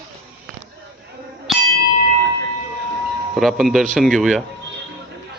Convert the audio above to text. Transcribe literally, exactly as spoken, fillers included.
तर आपण दर्शन घेऊया.